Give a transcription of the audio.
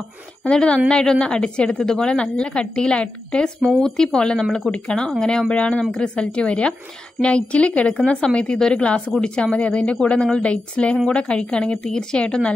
എന്നിട്ട് നന്നായിട്ടൊന്ന് അടിച്ചെടുത്തതുപോലെ നല്ല കട്ടിയിലായിട്ട് സ്മൂത്തി പോലെ നമ്മൾ കുടിക്കണം. അങ്ങനെ ആകുമ്പോഴാണ് നമുക്ക് റിസൾട്ട് വരിക. നൈറ്റിൽ കിടക്കുന്ന സമയത്ത് ഇതൊരു ഗ്ലാസ് കുടിച്ചാൽ മതി. അതിന്റെ കൂടെ നിങ്ങൾ ഡേറ്റ്സ് ലേഹം കൂടെ കഴിക്കുകയാണെങ്കിൽ തീർച്ചയായിട്ടും നല്ല